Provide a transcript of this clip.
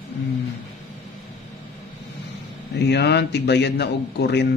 Ayan, tigbayad na og kuryente.